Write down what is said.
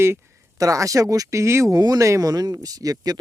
तर अशा गोष्टीही होऊ नये म्हणून शक्यतो.